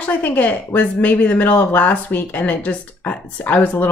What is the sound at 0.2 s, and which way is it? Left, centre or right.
A woman's voice, left.